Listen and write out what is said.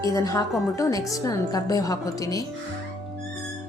ಇದನ್ನು ಹಾಕೊಂಬಿಟ್ಟು ನೆಕ್ಸ್ಟ್ ನಾನು ಕರಿಬೇವು ಹಾಕೋತೀನಿ.